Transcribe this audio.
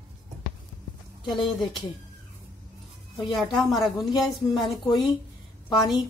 चले ये देखें, अब ये आटा हमारा गूंद गया। इसमें मैंने कोई पानी